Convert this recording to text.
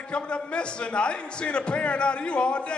Coming up missing. I ain't seen a parent out of you all day.